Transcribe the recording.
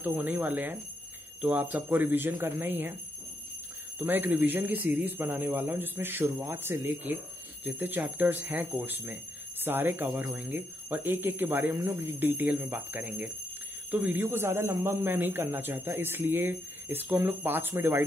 तो होने ही वाले हैं, तो आप सबको रिवीजन करना ही है। तो मैं एक रिवीजन की सीरीज बनाने वाला हूँ जिसमें शुरुआत से लेके जितने चैप्टर्स हैं कोर्स में सारे कवर होंगे और एक एक के बारे में हम लोग डिटेल में बात करेंगे। तो वीडियो को ज़्यादा लंबा मैं नहीं करना चाहता, इसलिए इसको हम लोग पार्ट्स में डिवाइड।